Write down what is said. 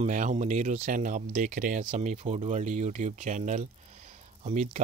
मैं हूं मुनीर हुसैन, आप देख रहे हैं Sami food world YouTube channel. उम्मीद।